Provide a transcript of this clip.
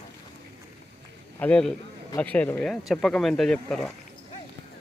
అదే 1,20,000. చెప్పకం ఎంత చెప్తారు?